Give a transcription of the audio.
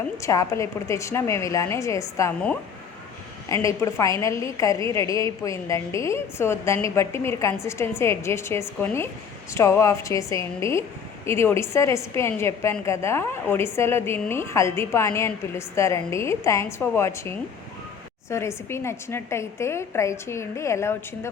చేపలు ఎప్పుడు తెచ్చినా మేము ఇలానే చేస్తాము. అండ్ ఇప్పుడు finally curry ready అయిపోయిందండి. సో దాన్ని బట్టి మీరు కన్సిస్టెన్సీ అడ్జస్ట్ చేసుకొని స్టవ్ ఆఫ్ చేసేయండి. ఇది ఒడిస్సా రెసిపీ అని చెప్పాను కదా, ఒడిస్సాలో దీన్ని హల్దీ పానీ అని పిలుస్తారండి. Thanks for watching. So recipe నచ్చినట్టయితే ట్రై చేయండి. ఎలా వచ్చిందో.